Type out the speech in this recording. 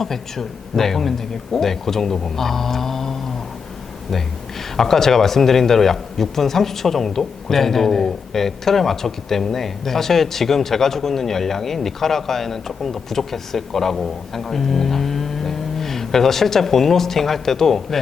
배출로 보면 되겠고. 네, 그 정도 보면 됩니다. 네. 아까 제가 말씀드린 대로 약 6분 30초 정도? 그 정도의 틀을 맞췄기 때문에 사실 지금 제가 주고 있는 열량이 니카라과에는 조금 더 부족했을 거라고 생각이 듭니다. 네. 그래서 실제 본 로스팅 할 때도